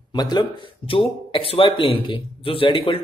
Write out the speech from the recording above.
मतलब जो XY plane के, जो z equal